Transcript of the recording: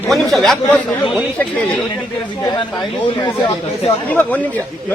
ಒಂದ್ ನಿಮಿಷ, ವ್ಯಾಪ್ಕೋಸ್, ಒಂದ್ ನಿಮಿಷ ಕೇಳಿ. ಇವಾಗ ಒಂದ್ ನಿಮಿಷ.